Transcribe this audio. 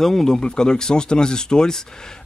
Do amplificador, que são os transistores.